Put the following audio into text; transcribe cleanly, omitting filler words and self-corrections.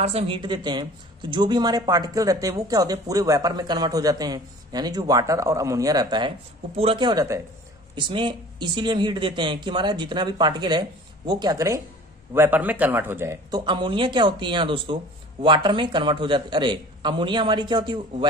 से हम हीट देते हैं तो जो भी हमारे पार्टिकल रहते हैं वो क्या होते हैं, पूरे वेपर में कन्वर्ट हो जाते हैं। यानी जो वाटर और अमोनिया रहता है वो पूरा क्या हो जाता है इसमें, इसीलिए हम हीट देते हैं कि हमारा जितना भी पार्टिकल है वो क्या करे, वेपर में कन्वर्ट हो जाए। तो अमोनिया क्या होती है यहाँ दोस्तों, वाटर में कन्वर्ट हो जाती है। अरे अमोनिया हमारी क्या होती है,